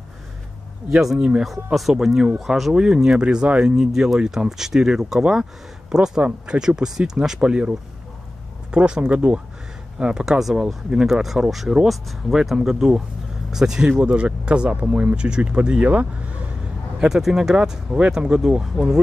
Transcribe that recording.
Я за ними особо не ухаживаю, не обрезаю, не делаю там в 4 рукава. Просто хочу пустить на шпалеру. В прошлом году показывал виноград хороший рост. В этом году, кстати, его даже коза, по-моему, чуть-чуть подъела. Этот виноград. В этом году он